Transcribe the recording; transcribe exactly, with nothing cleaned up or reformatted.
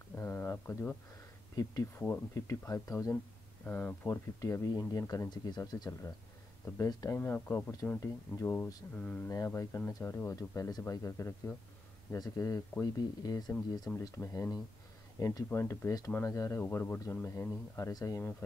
आपका जो fifty four fifty five thousand four fifty अभी इंडियन करेंसी के हिसाब से चल रहा है। तो बेस्ट टाइम है आपका अपॉर्चुनिटी, जो नया बाई करना चाह रहे हो और जो पहले से बाई करके रखे हो। जैसे कि कोई भी A S M G S M list में है नहीं, entry point best माना जा रहा है, ओवरबॉट जोन में है नहीं, R S I M F.